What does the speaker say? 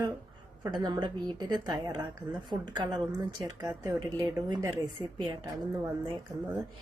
Food നമ്മുടെ വീട്ടിൽ തയ്യാറാക്കുന്ന ഫുഡ് കളറൊന്നും ചേർക്കാത്ത ഒരു ലഡുവിന്റെ റെസിപ്പിയായിട്ടാണ് ഇന്ന് വന്നേക്കുന്നത്.